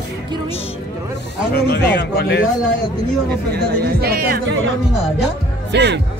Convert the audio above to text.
Quiero ver. Pero no digan cuál es. Ya la haya tenido, no perder de vista la carta, el color ni nada, ¿ya? Sí.